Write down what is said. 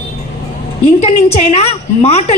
ఇంక నుంచైనా మాట.